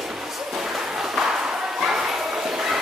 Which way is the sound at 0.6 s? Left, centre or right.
Centre.